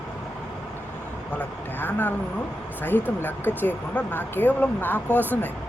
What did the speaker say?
వాళ్ళ ప్రాణాలను సహితం లెక్క చేయకుండా కేవలం నా కోసమే.